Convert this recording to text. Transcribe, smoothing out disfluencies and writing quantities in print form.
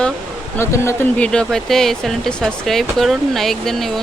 নতুন নতুন ভিডিও পেতে এই চ্যানেলটি সাবস্ক্রাইব করুন, লাইক দিন এবং।